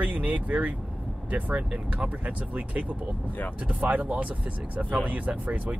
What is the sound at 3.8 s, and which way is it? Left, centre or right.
Speech, right.